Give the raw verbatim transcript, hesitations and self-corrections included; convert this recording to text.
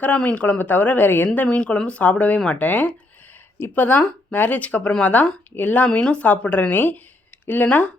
மீன் குழம்பு தவிர வேறு எந்த மீன் குழம்பும் சாப்பிடவே மாட்டேன். இப்போ தான் மேரேஜ்க்கு அப்புறமா தான் எல்லா மீனும் சாப்பிட்றேனே. இல்லைன்னா.